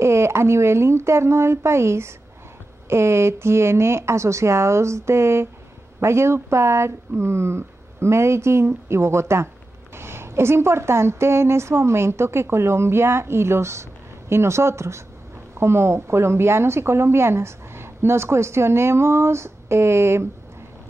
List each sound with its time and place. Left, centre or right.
0.0 s speech: right
15.5 s speech: right